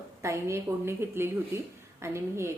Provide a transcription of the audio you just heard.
ताईने एक ओढणी घेतलेली होती आणि मी ही एक.